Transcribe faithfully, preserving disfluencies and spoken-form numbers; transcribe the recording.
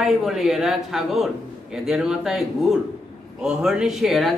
বলে এরা ছাগল, এদের মাথায় গুড়, অহর্নিশি এরা।